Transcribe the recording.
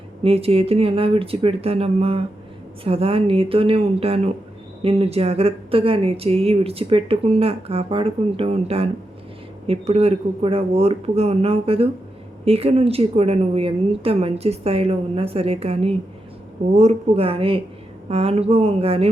నీ చేతిని ఎలా విడిచిపెడతానమ్మా? సదా నీతోనే ఉంటాను. నిన్ను జాగ్రత్తగా నీ చెయ్యి విడిచిపెట్టకుండా కాపాడుకుంటూ ఉంటాను. ఎప్పటి వరకు కూడా ఓర్పుగా ఉన్నావు కదూ. ఇక నుంచి కూడా నువ్వు ఎంత మంచి స్థాయిలో ఉన్నా సరే కానీ ఓర్పుగానే అనుభవంగానే.